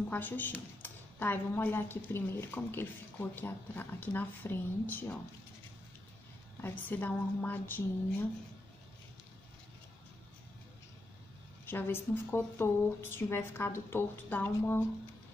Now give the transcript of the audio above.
Com a xuxinha. Tá, e vamos olhar aqui primeiro como que ele ficou aqui atrás, aqui na frente, ó. Aí você dá uma arrumadinha. Já vê se não ficou torto, se tiver ficado torto, dá uma